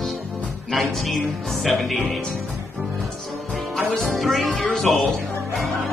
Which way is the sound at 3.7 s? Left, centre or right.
Centre.